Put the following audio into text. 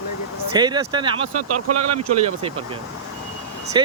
সেই রেসটা নিয়ে আমার সঙ্গে তর্ক লাগলে আমি চলে যাবো সেই পার্কে। সেই।